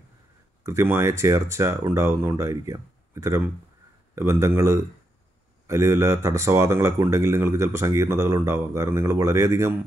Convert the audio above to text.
കൃത്യമായ ചേർച്ച ഉണ്ടാകുന്നതുകൊണ്ടായിരിക്കാം. ഇത്തരം ബന്ധങ്ങൾ അതിൽ വല്ല തടസ്സവാദങ്ങളൊക്കെ ഉണ്ടെങ്കിൽ നിങ്ങൾക്ക് ചിലപ്പോൾ സങ്കീർണതകളുണ്ടാവാം. കാരണം നിങ്ങൾ വളരെയധികം